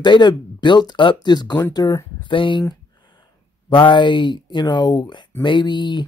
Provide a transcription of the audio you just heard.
They'd have built up this Gunther thing by, you know, maybe